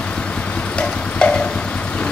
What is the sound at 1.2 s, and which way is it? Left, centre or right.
Vehicle, left.